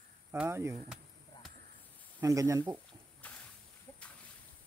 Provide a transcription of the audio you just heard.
Ayo. Ang ganyan po.